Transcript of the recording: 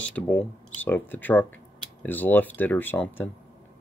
So if the truck is lifted or something.